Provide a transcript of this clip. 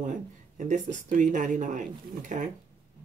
And this is $3.99, okay?